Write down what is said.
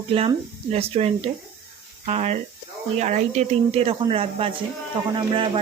ঢুকলাম রেস্টুরেন্টে। আর ওই 2:30 3টে তখন রাত বাজে, তখন আমরা।